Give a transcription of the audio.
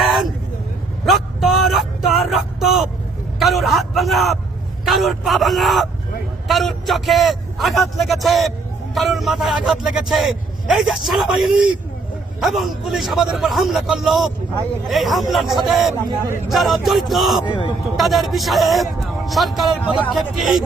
রক্ত রক্ত আর রক্ত, কারোর হাত ভাঙা, কারোর পা ভাঙা, কারোর চোখে আঘাত লেগেছে, কারোর মাথায় আঘাত লেগেছে। এই যে সেনাবাহিনী এবং পুলিশ আমাদের উপর হামলা করলো, এই হামলার সাথে যারা জড়িত তাদের বিষয়ে সরকারের পদক্ষেপ কি?